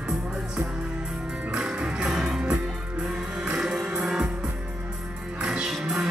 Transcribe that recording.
หัวใจ โลกการเปลี่ยนแปลง แต่ฉันไม่